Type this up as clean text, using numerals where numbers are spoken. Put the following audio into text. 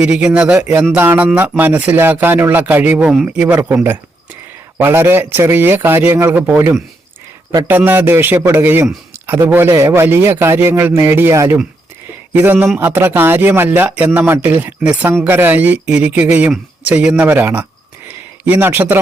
ഇരിക്കുന്നത് എന്താണെന്ന് മനസ്സിലാക്കാനുള്ള കഴിവും ഇവർക്കുണ്ട്. വളരെ ചെറിയ കാര്യങ്ങൾക്ക് പോലും പെട്ടെന്ന് ദേഷ്യപ്പെടുകയും അതുപോലെ വലിയ കാര്യങ്ങൾ നേടിയാലും ഇതൊന്നും അത്ര കാര്യമല്ല എന്ന മട്ടിൽ നിസ്സംഗരായി ഇരിക്കുകയും ചെയ്യുന്നവരാണ്. ഈ നക്ഷത്രം.